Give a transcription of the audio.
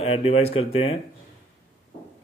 Add device करते हैं।